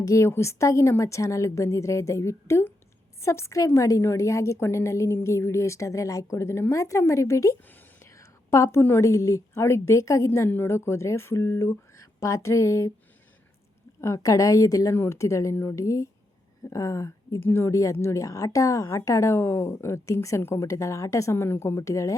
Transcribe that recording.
ಹಾಗೆ ಹೊಸದಾಗಿ ನಮ್ಮ ಚಾನಲ್ಗೆ ಬಂದಿದ್ದರೆ ದಯವಿಟ್ಟು ಸಬ್ಸ್ಕ್ರೈಬ್ ಮಾಡಿ ನೋಡಿ. ಹಾಗೆ ಕೊನೆಯಲ್ಲಿ ನಿಮಗೆ ಈ ವಿಡಿಯೋ ಇಷ್ಟ ಆದರೆ ಲೈಕ್ ಕೊಡೋದನ್ನು ಮಾತ್ರ ಮರಿಬೇಡಿ. ಪಾಪು ನೋಡಿ ಇಲ್ಲಿ ಅವಳಿಗೆ ಬೇಕಾಗಿದ್ದು ನಾನು ನೋಡೋಕೆ ಹೋದರೆ ಫುಲ್ಲು ಪಾತ್ರೆ, ಕಡಾಯಿ ಅದೆಲ್ಲ ನೋಡ್ತಿದ್ದಾಳೆ ನೋಡಿ. ಇದು ನೋಡಿ, ಅದು ನೋಡಿ, ಆಟ ಆಟ ಆಡೋ ಥಿಂಗ್ಸ್ ಅಂದ್ಕೊಂಡ್ಬಿಟ್ಟಿದ್ದಾಳೆ, ಆಟ ಸಾಮಾನು ಅಂದ್ಕೊಂಡ್ಬಿಟ್ಟಿದ್ದಾಳೆ.